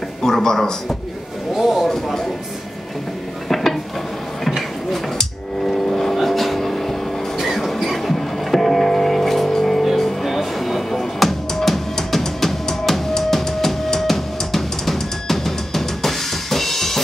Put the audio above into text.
Уроборос. О, Уроборос.